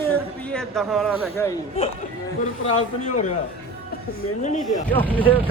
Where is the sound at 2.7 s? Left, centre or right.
Left.